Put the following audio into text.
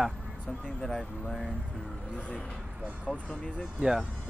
Something that I've learned through music, like cultural music,